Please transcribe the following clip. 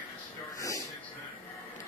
Starter since then.